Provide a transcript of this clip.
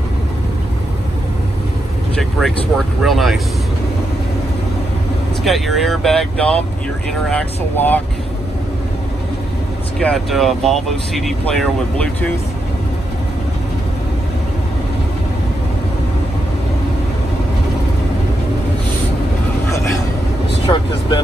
Jake brakes work real nice. It's got your airbag dump, your inner axle lock. It's got a Volvo CD player with Bluetooth. This truck has been